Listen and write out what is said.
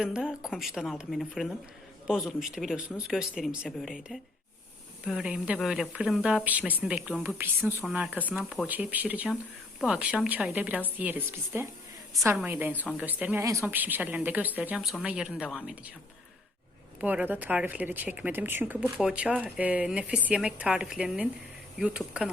Fırında komşudan aldım, benim fırınım bozulmuştu biliyorsunuz. Göstereyim size böreği de. Böreğim de böyle fırında pişmesini bekliyorum. Bu pişsin, sonra arkasından poğaçayı pişireceğim. Bu akşam çayla biraz yeriz biz de. Sarmayı da en son göstereyim. Yani en son pişmiş hallerini de göstereceğim. Sonra yarın devam edeceğim. Bu arada tarifleri çekmedim. Çünkü bu poğaça nefis yemek tariflerinin YouTube kanalı.